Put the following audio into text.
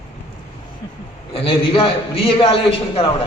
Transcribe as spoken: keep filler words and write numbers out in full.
એને રીઇવેલ્યુએશન કરાવડાય.